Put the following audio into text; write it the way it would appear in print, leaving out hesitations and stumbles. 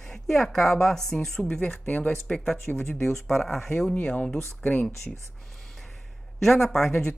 E acaba assim subvertendo a expectativa de Deus para a reunião dos crentes. Já na página de